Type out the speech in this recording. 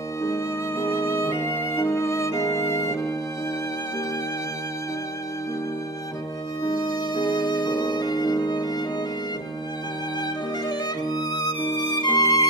(no speech)